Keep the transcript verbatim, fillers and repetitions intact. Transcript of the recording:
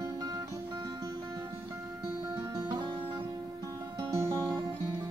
(no speech)